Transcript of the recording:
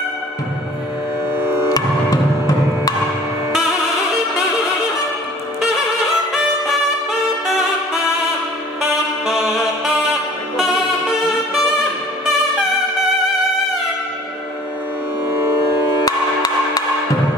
(no speech)